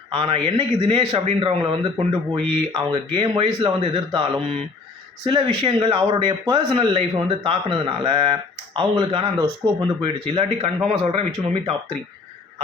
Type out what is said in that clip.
ஆனால் என்னைக்கு தினேஷ் அப்படின்றவங்கள வந்து கொண்டு போய் அவங்க கேம் வைஸில் வந்து எதிர்த்தாலும் சில விஷயங்கள் அவருடைய பர்சனல் லைஃப்பை வந்து தாக்குனதுனால அவங்களுக்கான அந்த ஸ்கோப் வந்து போயிடுச்சு. இல்லாட்டி கன்ஃபார்மாக சொல்கிறேன், விச்சு மம்மி டாப் 3.